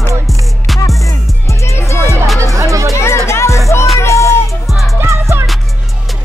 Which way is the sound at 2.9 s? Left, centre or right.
Left.